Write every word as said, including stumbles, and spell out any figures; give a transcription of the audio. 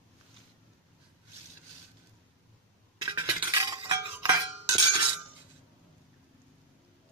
(no speech)